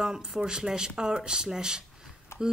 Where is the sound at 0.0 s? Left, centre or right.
Right.